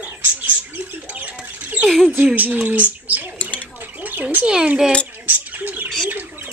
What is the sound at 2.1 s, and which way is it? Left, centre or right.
Speech, right.